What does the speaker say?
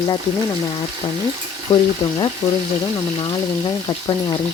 எல்லாத்தையுமே நம்ம ஆட் பண்ணி பொரியட்டோங்க. பொரிஞ்சதும் நம்ம 4 வெங்காயம் கட் பண்ணி அரிஞ்சு.